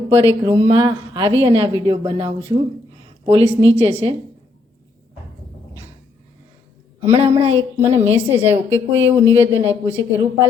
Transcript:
ઉપર એક રૂમમાં આવી અને આ વિડીયો બનાવું છું. પોલીસ નીચે છે. હમણાં હમણાં એક મને મેસેજ આવ્યો કે કોઈ એવું નિવેદન આપ્યું છે કે રૂપાલા.